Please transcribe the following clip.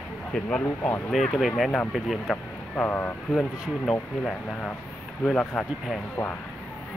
เห็นว่าลูกอ่อนเลขก็เลยแนะนำไปเรียนกับ เพื่อนที่ชื่อนกนี่แหละนะครับด้วยราคาที่แพงกว่า